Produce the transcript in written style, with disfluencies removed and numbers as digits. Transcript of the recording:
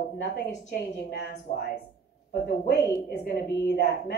Nothing is changing mass-wise, but the weight is going to be that